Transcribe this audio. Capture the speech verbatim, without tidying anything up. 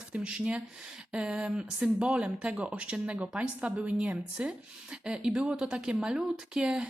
W tym śnie symbolem tego ościennego państwa były Niemcy i było to takie malutkie